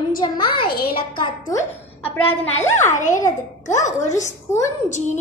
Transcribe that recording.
கொஞ்சமாக ஏலக்காய் தூள், அப்புறம் அது நல்லா அரைகிறதுக்கு ஒரு ஸ்பூன் ஜீனி.